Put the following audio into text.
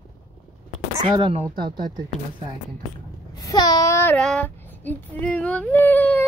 サラの歌歌ってください、健太君。サラ、いつもね。